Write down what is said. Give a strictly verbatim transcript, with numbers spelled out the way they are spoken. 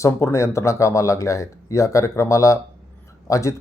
संपूर्ण यंत्रणा कामाला लागल्या आहेत. या कार्यक्रमाला अजित.